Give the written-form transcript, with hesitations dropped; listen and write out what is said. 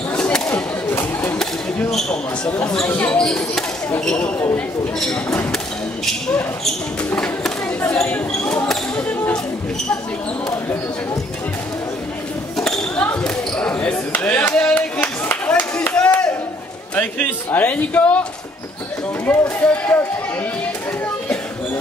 Allez, allez, Chris. Allez, Chris. Allez, Chris. Allez, Nico. Changement 7-4.